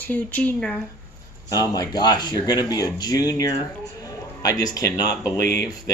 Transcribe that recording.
To junior. Oh my gosh, you're going to be a junior. I just cannot believe.